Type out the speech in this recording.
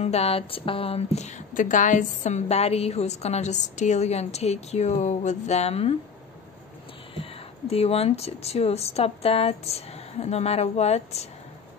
That the guy is some baddie who's gonna just steal you and take you with them. They want to stop that no matter what.